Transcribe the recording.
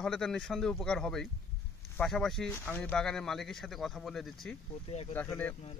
তাহলে তার নিঃসন্দেহে উপকার হবেই। পাশাপাশি আমি বাগানের মালিকের সাথে কথা বলে দিচ্ছি আসলে।